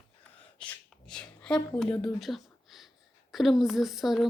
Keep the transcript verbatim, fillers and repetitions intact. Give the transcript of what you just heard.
Hep böyle duracağım. Kırmızı, sarı,